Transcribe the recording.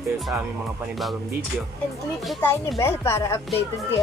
Kayo sa aming mga panibagong video. And click the tiny bell para updated kayo.